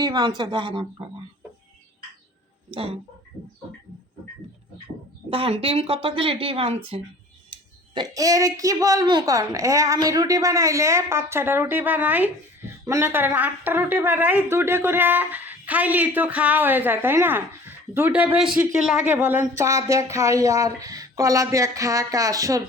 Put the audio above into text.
ডিম আনছে দেখেন আপনারা, দেখেন দেখেন ডিম কতগুলি ডিম আনছে। তো এর কি বলবো কারণ আমি রুটি বানাইলে 5-6টা রুটি বানাই, মনে করেন 8টা রুটি বানাই, দুটো করে খাইলেই তো খাওয়া হয়ে যায়, তাই না? দুটো বেশি কি লাগে বলেন? চা দিয়ে খাই আর কলা দিয়ে খাক আর সবজি।